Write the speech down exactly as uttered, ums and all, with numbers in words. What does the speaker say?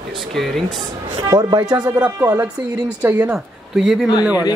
इसके इयरिंग्स। और by chance अगर आपको अलग से इयरिंग्स चाहिए ना तो ये भी मिलने वाला है।